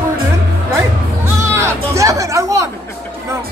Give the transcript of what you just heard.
Word in, right? Ah, damn it, I won! No.